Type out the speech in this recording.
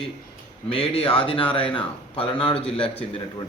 మేడి ఆదినారాయణ పలనాడు జిల్లాకు చెందినటువంటి.